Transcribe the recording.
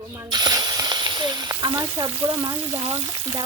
আমার সবগুলো মাছ দেওয়া।